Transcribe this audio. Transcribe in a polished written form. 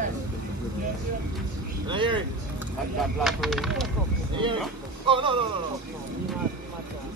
You hear it? You hear it? Oh, no, no, no, no.